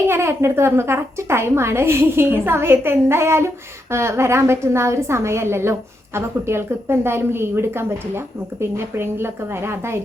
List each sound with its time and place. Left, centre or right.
0.1 s a woman's voice: right